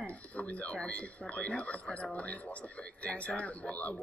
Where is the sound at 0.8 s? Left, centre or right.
Left.